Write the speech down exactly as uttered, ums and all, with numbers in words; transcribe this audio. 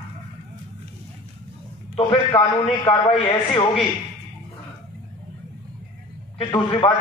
तो फिर कानूनी कार्रवाई ऐसी होगी कि दूसरी बार।